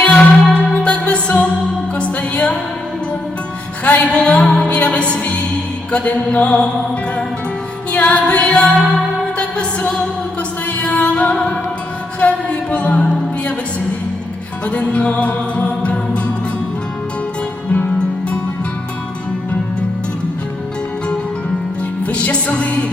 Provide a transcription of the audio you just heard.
Я так високо стояла, хай була б я весь вік одинока, якби я так високо стояла, хай була б я весь вік одинока. Ви щасливі.